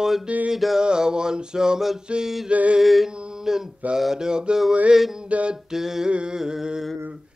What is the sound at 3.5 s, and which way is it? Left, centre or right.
Mantra, centre.